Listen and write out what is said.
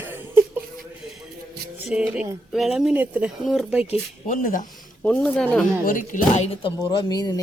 சரி, வெலை மீன் எத்தனை? 100 ரூபாய்க்கு. ஒன்று தான். ஒன்று தானா? ஒரு கிலோ 550 ரூபா மீன்.